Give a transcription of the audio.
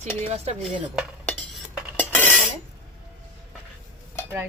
চিংড়ি মাছটা ভেজে নেব। এখানে প্রায়।